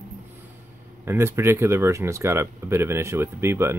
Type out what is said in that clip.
And this particular version has got a bit of an issue with the B button.